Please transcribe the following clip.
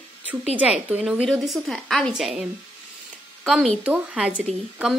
છૂટી જાય તો એનો વિરોધી શું થાય? આવી જાય એમ. કમી તો હાજરી. કમી.